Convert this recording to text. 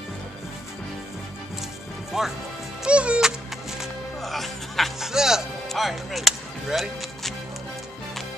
Mark. Woohoo! What's up? All right, I'm ready. You ready?